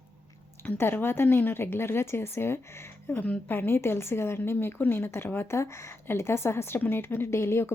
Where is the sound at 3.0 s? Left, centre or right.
Left.